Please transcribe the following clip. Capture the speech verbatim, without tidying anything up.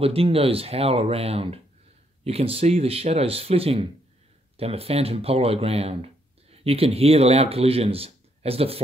The dingoes howl around. You can see the shadows flitting down the phantom polo ground. You can hear the loud collisions as the